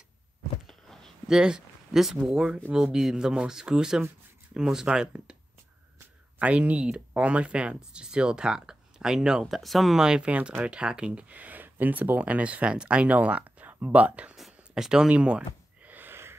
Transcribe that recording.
This war will be the most gruesome and most violent. I need all my fans to still attack. I know that some of my fans are attacking Vincible and his fans. I know that. But I still need more.